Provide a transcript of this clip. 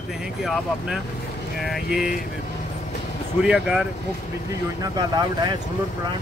हैं कि आप अपना ये सूर्य घर मुफ्त बिजली योजना का लाभ उठाएं, सोलर प्लांट।